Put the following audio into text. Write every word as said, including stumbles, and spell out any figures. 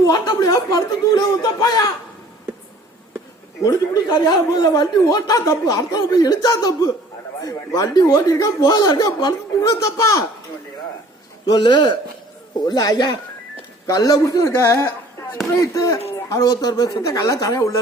ஓட்ட முடியாது, படுத்து தூள தப்பாயா? குடிச்சு புடி சரியான போதுல வண்டி ஓட்டா தப்பு, அடுத்த போய் இடிச்சா தப்பு. வண்டி ஓட்டிருக்கா போதா இருக்கா, படுத்து தூள தப்பா சொல்லு. இல்ல ஐயா, கல்ல குடிச்சிருக்க ஸ்ட்ரைட்டு அறுபத்தோரு பேர் கள்ள தரையா உள்ள.